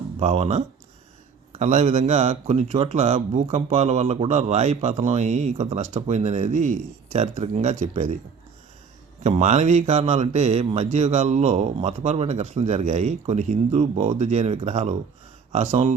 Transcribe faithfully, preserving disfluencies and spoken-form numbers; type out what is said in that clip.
భావన. అదే విధంగా కొన్ని చోట్ల భూకంపాల వల్ల కూడా రాయి పతనం అయ్యి కొంత నష్టపోయింది అనేది చారిత్రకంగా చెప్పేది. ఇక మానవీయ కారణాలంటే మధ్యయుగాల్లో మతపరమైన ఘర్షణలు జరిగాయి. కొన్ని హిందూ, బౌద్ధ, జైన విగ్రహాలు ఆ సమయంలో.